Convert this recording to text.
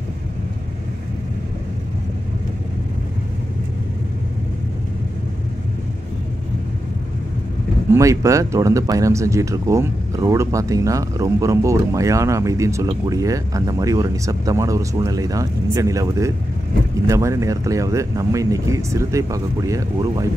நம்ம இப்போ தொடர்ந்து பயணம் செஞ்சிட்ருக்கோம். ரோடு பார்த்திங்கன்னா ரொம்ப ரொம்ப ஒரு மயான அமைதின்னு சொல்லக்கூடிய அந்த மாதிரி ஒரு நிசப்தமான ஒரு சூழ்நிலை தான் இங்கே நிலவுது. இந்த மாதிரி நேரத்துலையாவது நம்ம இன்றைக்கி சிறுத்தை பார்க்கக்கூடிய ஒரு வாய்ப்பு.